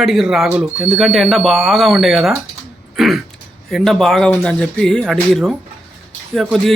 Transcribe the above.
అడిగిర్రు రాగులు, ఎందుకంటే ఎండ బాగా ఉండే కదా, ఎండ బాగా ఉందని చెప్పి అడిగిర్రు. ఇక కొద్దిగా.